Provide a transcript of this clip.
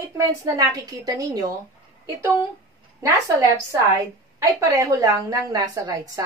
Statements na nakikita ninyo, itong nasa left side ay pareho lang ng nasa right side.